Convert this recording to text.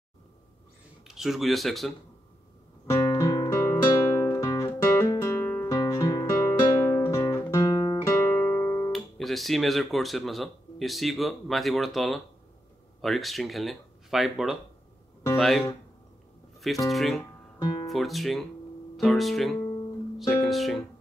सुरुको यो सेक्सन। यो चाहिँ C major chord सेपमा छ। यो सीको माथिबाट तल हरेक स्ट्रिङ खेल्ने, फाइभबाट five, fifth string, fourth string, third string, second string।